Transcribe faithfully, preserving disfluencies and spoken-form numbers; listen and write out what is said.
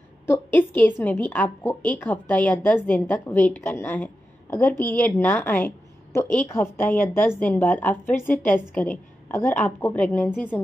तो इस केस में भी आपको एक हफ्ता या दस दिन तक वेट करना है। अगर पीरियड ना आए तो एक हफ्ता या दस दिन बाद आप फिर से टेस्ट करें। अगर आपको प्रेगनेंसी।